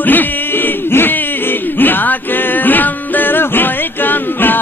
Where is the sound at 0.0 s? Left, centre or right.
Left.